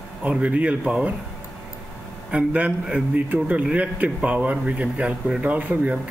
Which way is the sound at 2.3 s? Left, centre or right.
Right.